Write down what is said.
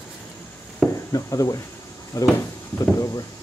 No, other way. Other way. Flip it over.